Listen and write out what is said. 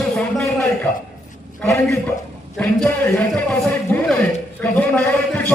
सोडणार नाही का? कारण की त्यांच्या याच्यात असा एक गुण आहे का जो नगराध्यक्ष.